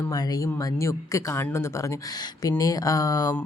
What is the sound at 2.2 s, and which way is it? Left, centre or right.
Speech, left.